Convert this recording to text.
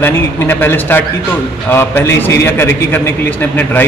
Planning एक महीना पहले स्टार्ट की, तो पहले इस एरिया का रेकी करने के लिए इसने अपने।